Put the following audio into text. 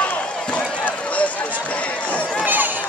Leslie's pass.